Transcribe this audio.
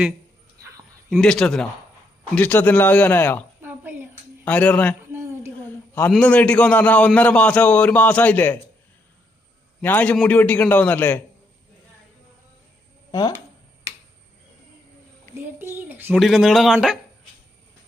ഇന്റെ ഇഷ്ടത്തിനാ? ഇന്റെ ഇഷ്ടത്തിനാകാനായോ? ആര് പറഞ്ഞേ? അന്ന് നീട്ടിക്കോന്ന് പറഞ്ഞാ 1.5 മാസം, ഒരു മാസമായില്ലേ? ഞാൻ ഇജ്ജ് മുടി വെട്ടിക്കുണ്ടാവുന്നല്ലേ? ഏ, മുടിന്റെ നീളം കാണട്ടെ.